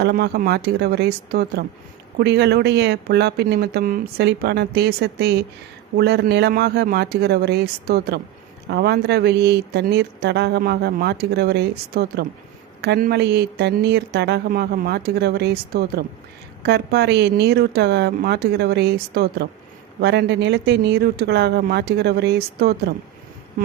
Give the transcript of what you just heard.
ஸ்தலமாக மாற்றுகிறவரே ஸ்தோத்திரம். குடிகளுடைய பொல்லாப்பின் நிமித்தம் செழிப்பான தேசத்தை உலர் நிலமாக மாற்றுகிறவரே ஸ்தோத்திரம். அவாந்திர வெளியை தண்ணீர் தடாகமாக மாற்றுகிறவரே ஸ்தோத்திரம். கண்மலையை தண்ணீர் தடாகமாக மாற்றுகிறவரே ஸ்தோத்திரம். கற்பாறையை நீரூற்றாக மாற்றுகிறவரே ஸ்தோத்திரம். வறண்ட நிலத்தை நீரூற்றுகளாக மாற்றுகிறவரே ஸ்தோத்திரம்.